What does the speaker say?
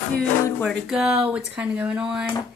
Food, where to go, what's kind of going on.